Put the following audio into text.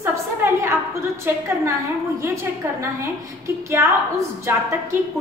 सबसे पहले आपको जो चेक करना है वो ये चेक करना है कि क्या उस जातक की